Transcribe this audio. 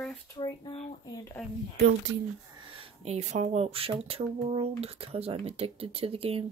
Right now, and I'm building a Fallout Shelter world because I'm addicted to the game.